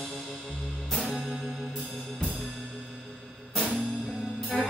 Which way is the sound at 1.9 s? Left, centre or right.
Centre.